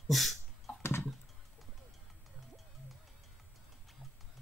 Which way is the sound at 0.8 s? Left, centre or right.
Left.